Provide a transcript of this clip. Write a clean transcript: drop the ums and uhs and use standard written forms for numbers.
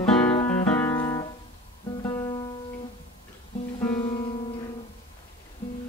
(no speech)